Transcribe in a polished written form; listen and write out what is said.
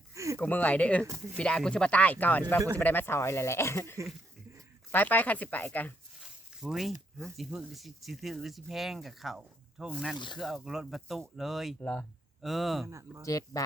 กูเมื่อยเด้อ ปีดากูจะมาตายก่อน ว่ากูจะบ่ได้มาซอยเลยแหละ ไปไป คันสิไปกัน อุ้ย สิพึก สิถืกหรือสิแพงกับเขา ท่งนั่นก็คือเอารถบรรทุกเลย เหรอ เออ นั่นบ่ 7 บา